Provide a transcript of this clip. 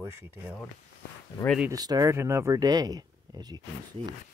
Bushytailed and ready to start another day, as you can see.